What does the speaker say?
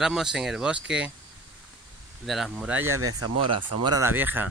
Estamos en el bosque de las murallas de Zamora, Zamora la Vieja.